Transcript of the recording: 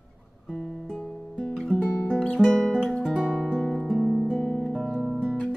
(no speech)